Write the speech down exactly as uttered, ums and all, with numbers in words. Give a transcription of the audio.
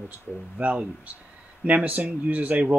Multiple values. Mnemosyne uses a